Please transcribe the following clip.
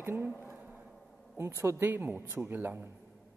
Um zur Demut zu gelangen.